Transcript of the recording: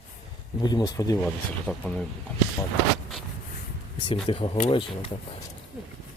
Будемо сподіватися, що так воно і буде. Ладно. Всім тихого вечора. Так.